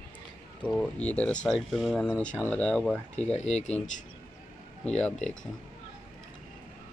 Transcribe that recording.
तो ये इधर साइड पे भी मैंने निशान लगाया हुआ है, ठीक है, 1 इंच, ये आप देख लें।